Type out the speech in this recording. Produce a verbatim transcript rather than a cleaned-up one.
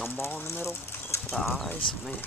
Gumball in the middle for the eyes, man.